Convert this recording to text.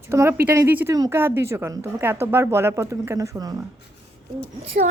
তোমাকে পিটানি দিয়েছি, তুমি মুখে হাত দিয়েছো কেন? তোমাকে এতবার বলার পর তুমি কেন শোনো না?